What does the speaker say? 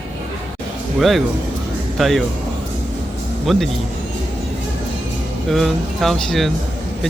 뭐야 이거? 다이어 뭔데 니? 응, 다음 시즌.